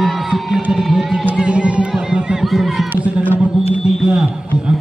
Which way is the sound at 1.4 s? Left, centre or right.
Right.